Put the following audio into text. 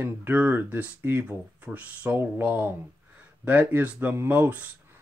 Endured this evil for so long. That is the most.